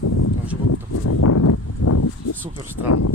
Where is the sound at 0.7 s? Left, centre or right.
Left.